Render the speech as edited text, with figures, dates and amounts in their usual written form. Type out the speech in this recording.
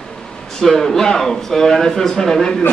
So, wow. So when I first heard of it,